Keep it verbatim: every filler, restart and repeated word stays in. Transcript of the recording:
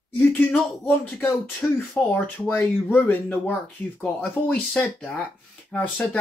You do not want to go too far to where you ruin the work you've got. I've always said that, and I've said that.